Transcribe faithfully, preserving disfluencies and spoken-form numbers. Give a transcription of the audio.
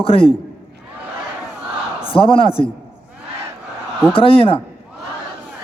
Україні! Слава нації! Україна!